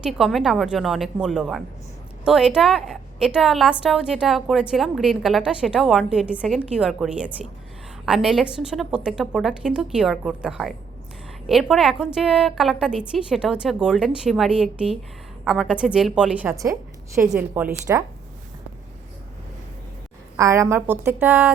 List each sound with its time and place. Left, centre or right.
0.0 s a woman's voice: centre
20.3 s a woman's voice: centre